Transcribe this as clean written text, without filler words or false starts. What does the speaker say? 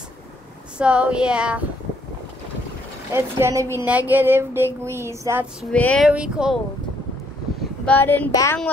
So yeah, it's gonna be negative degrees. That's very cold. But in Bangladesh,